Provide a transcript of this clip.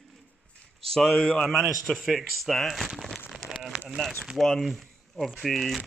So I managed to fix that, and that's one of the